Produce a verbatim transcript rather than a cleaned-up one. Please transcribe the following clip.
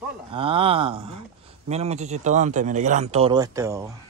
Ah, mire, muchachito Dante, mire, gran toro este, oh.